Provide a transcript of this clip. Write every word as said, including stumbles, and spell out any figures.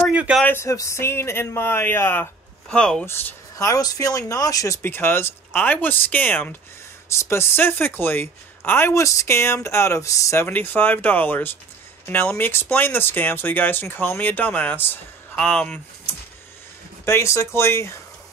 You guys have seen in my uh, post, I was feeling nauseous because I was scammed. Specifically, I was scammed out of seventy-five dollars. And now let me explain the scam so you guys can call me a dumbass. Um, basically,